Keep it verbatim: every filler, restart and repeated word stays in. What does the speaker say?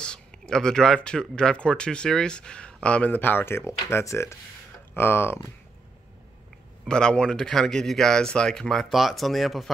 Of the Drive two, DriveCore two series, um, and the power cable. That's it. Um, but I wanted to kind of give you guys like my thoughts on the amplifier.